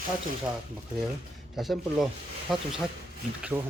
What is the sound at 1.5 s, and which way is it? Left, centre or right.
Speech, centre.